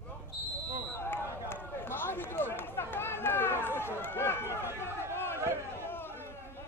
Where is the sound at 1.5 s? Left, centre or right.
Left.